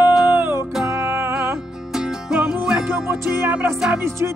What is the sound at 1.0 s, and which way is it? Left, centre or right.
Music, right.